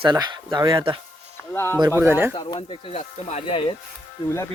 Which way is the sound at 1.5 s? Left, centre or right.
Centre.